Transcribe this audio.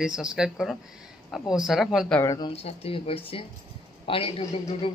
Subscribe କରୁନ୍ ଆଉ ବହୁତ ସାରା ଭଲ ପାଇବା ଦଉନ୍। ସାଥୀ ବି ବସିଛେ, ପାଣି ଢୁକ୍ ଢୁକ୍ ଢୁକ୍ ଢୁକ୍।